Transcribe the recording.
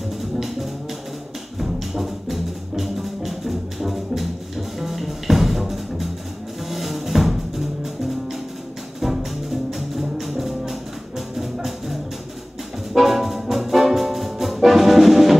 (no speech)